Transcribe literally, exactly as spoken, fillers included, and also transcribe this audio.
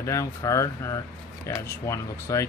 Down card, or yeah, just one it looks like.